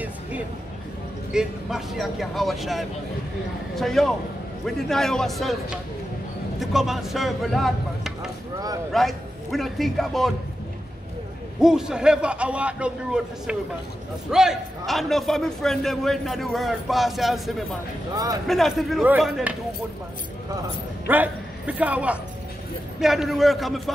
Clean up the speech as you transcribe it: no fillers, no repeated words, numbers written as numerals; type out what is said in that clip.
Is hid in Mashiach Yahawashi, man. So yo, we deny ourselves, man, to come and serve the Lord, man. That's right. Right? We don't think about whosoever I walk down the road for see, man. That's right. And enough of my friend them waiting at the world pass and see me, man. Me not even look on them too good, man. Right? Because what? Me I do the work of my father.